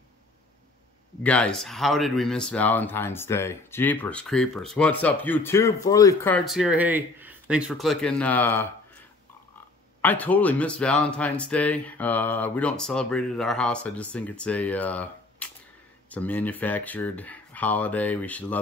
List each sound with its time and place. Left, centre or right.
1.2 s speech: centre
10.0 s speech: centre